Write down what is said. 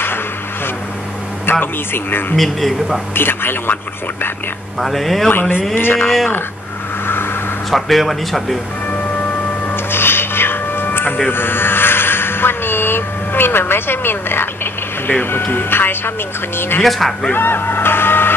ใช่ไหม แต่ก็มีสิ่งหนึ่ง มินเองหรือเปล่า ที่ทำให้รางวัลโหดๆแบบเนี้ย มาแล้วมาแล้วช็อตเดิมอันนี้ช็อตเดิม อันเดิมเลย วันนี้มินเหมือนไม่ใช่มินเลยอะ อันเดิมเมื่อกี้ พายชอบมินคนนี้นะ นี่ก็ฉากเดิมนะ